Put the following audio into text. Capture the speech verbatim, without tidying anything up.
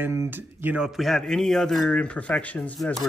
And you know, if we have any other imperfections as we're